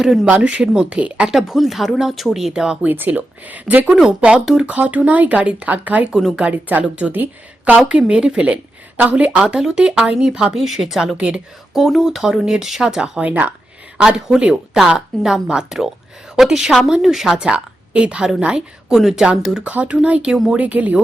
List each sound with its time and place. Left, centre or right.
0.0 s speech: centre
0.3 s speech: centre
1.3 s speech: centre
2.8 s speech: right
3.8 s speech: centre; by 6.1 s right
6.1 s speech: centre
6.4 s a woman's voice: right
7.9 s speech: centre
11.8 s a woman's voice: centre
17.3 s a woman's voice: centre
19.6 s speech: right